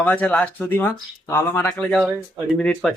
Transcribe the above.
ગમે છે લાસ્ટ સુધીમાં. તો હાલો મારા કલે જાવ હવે 2.5 મિનિટ પછી.